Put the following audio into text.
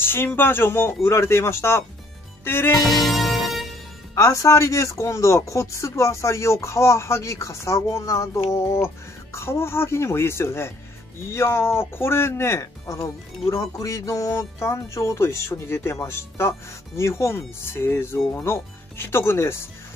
新バージョンも売られていました。てれーん。アサリです。今度は小粒アサリをカワハギ、カサゴなど。カワハギにもいいですよね。いやー、これね、ブラクリの誕生と一緒に出てました。日本製造のヒットくんです。